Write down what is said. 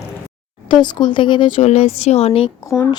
তো স্কুল থেকে তো চলে এসেছি, অনেকক্ষণ।